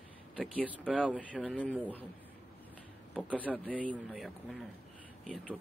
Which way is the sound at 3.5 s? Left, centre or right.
Centre.